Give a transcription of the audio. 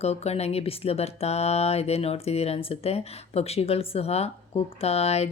ಕವ್ಕೊಂಡಂಗೆ ಬಿಸಿಲು ಬರ್ತಾ ಇದೆ, ನೋಡ್ತಿದ್ದೀರ ಅನಿಸುತ್ತೆ. ಪಕ್ಷಿಗಳು ಸಹ ಕೂಗ್ತಾ.